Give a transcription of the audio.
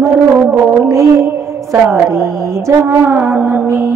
डमरू बोले सारे जहान में।